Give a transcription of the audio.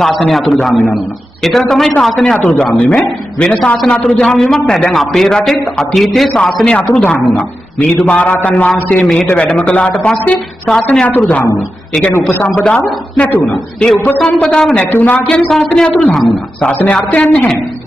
ශාසනය අතුරුදහන් වෙනවා නෝනා. එතන තමයි ශාසනය අතුරුදහන් වීම. වෙන ශාසන අතුරුදහන් වීමක් නෑ. දැන් අපේ රටෙත් අතීතයේ ශාසනය අතුරුදහන් වුණා. මිහිඳු මහරහතන් වහන්සේ මෙහෙට වැඩම කළාට පස්සේ ශාසනය අතුරුදහන් වුණා. ඒ කියන්නේ උපසම්පදාව නැති වුණා. ඒ උපසම්පදාව නැති වුණා කියන්නේ ශාසනය අතුරුදහන් වුණා. ශාසනයේ අර්ථයක් නැහැ.